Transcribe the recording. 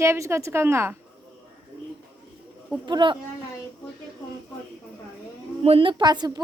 చేపించుకొచ్చుకోంగా. ఉప్పు ముందు పసుపు.